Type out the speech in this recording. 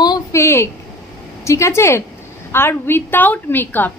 Fake, ঠিক আছে? আর without makeup.